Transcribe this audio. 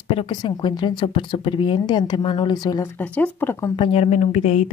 Espero que se encuentren súper, súper bien. De antemano les doy las gracias por acompañarme en un videíto.